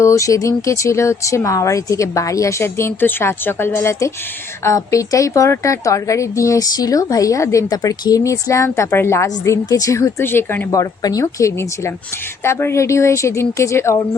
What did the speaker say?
তো সেদিনকে ছিল হচ্ছে মামাবাড়ি থেকে বাড়ি আসার দিন। তো সাত সকালবেলাতে পেটাই পরোটার তরকারি নিয়ে এসেছিলো ভাইয়া, দেন তারপরে খেয়ে নিয়েছিলাম। তারপরে লাস্ট দিনকে যেহেতু সে কারণে বরফ পানিও খেয়ে নিয়েছিলাম। তারপরে রেডি হয়ে সেদিনকে যে অন্ন।